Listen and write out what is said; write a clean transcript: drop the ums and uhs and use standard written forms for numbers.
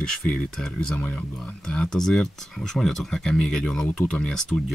És fél liter üzemanyaggal. Tehát azért most mondjatok nekem még egy olyan autót, ami ezt tudja.